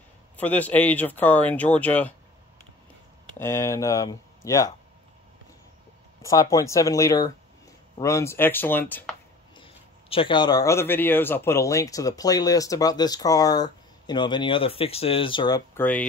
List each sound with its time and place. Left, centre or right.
0.4 s speech: centre
3.3 s a man's voice: centre
6.2 s a man's voice: centre
9.6 s a man's voice: centre